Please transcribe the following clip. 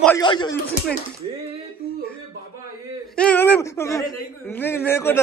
नहीं, मेरे को।